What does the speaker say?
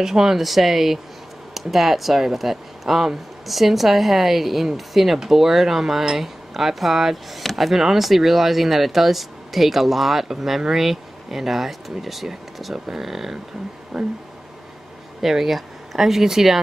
I just wanted to say that, sorry about that, since I had Infinaboard on my iPod, I've been honestly realizing that it does take a lot of memory, and let me just see if I can get this open. There we go. As you can see down